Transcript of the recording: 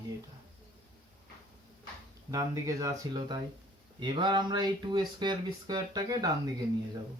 এটা ডান দিকে যা ছিল তাই। এবার আমরা এই টু এ স্কোয়ার বি স্কোয়ারটাকে ডান দিকে নিয়ে যাব।